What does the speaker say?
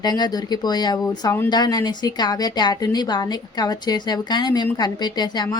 అడ్డంగా దొరికిపోయావు. Sound on అనేసి కావ్య టాటూని బాగానే కవర్ చేసావు, కానీ మేము కనిపెట్టేశాము.